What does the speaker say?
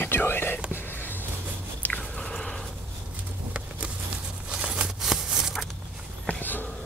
Enjoyed it.